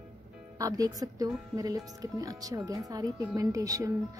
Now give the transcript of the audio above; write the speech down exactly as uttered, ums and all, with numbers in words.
आप देख सकते हो मेरे लिप्स कितने अच्छे हो गए हैं, सारी पिगमेंटेशन।